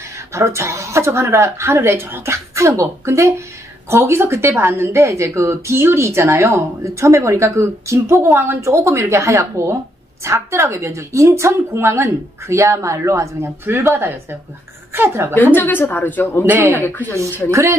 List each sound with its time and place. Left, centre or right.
0.3 s a woman's voice: right
3.9 s a woman's voice: right
8.6 s a woman's voice: right
13.7 s a woman's voice: right
15.9 s speech: left
16.4 s a woman's voice: right
16.7 s speech: left
17.1 s a woman's voice: right